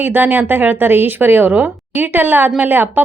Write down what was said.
ಇದ್ದಾನೆ ಅಂತ ಹೇಳ್ತಾರೆ ಈಶ್ವರಿ ಅವರು. ಈಟೆಲ್ಲ ಆದ್ಮೇಲೆ ಅಪ್ಪ.